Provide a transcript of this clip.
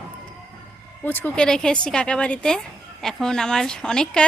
পুচকুকে রেখে এসেছি কাকা বাড়িতে। এখন আমার অনেক কাজ।